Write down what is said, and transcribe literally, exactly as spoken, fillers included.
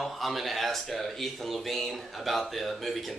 I'm going to ask uh, Ethan Levine about the movie.